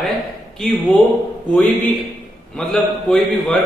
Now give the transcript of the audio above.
है कि वो कोई भी, मतलब कोई भी वर्क।